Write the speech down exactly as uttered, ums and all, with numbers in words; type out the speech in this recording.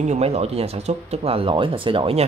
Như máy lỗi cho nhà sản xuất, tức là lỗi là sẽ đổi nha.